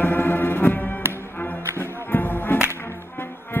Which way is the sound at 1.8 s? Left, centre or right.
Left.